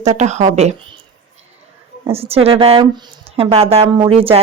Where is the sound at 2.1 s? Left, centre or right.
Right.